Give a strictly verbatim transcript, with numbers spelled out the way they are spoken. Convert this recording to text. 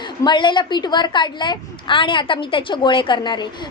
मळलेलं पीठ वर काढलंय आणि आता मी त्याचे गोळे करणार आहे.